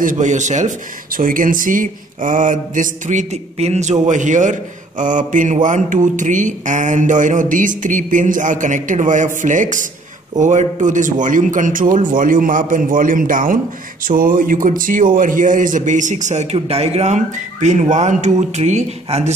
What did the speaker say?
This by yourself. So you can see these three pins over here, pin 1, 2, 3, and these three pins are connected via flex over to this volume control, volume up and volume down. So you could see over here is a basic circuit diagram, pin 1, 2, 3, and this